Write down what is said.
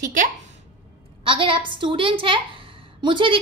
ठीक है। अगर आप स्टूडेंट हैं, मुझे।